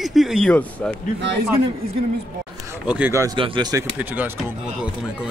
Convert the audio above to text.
You're sad. Nah, he's gonna miss ball. Okay, guys, let's take a picture, guys. Come on, come on, come on, come on, come on.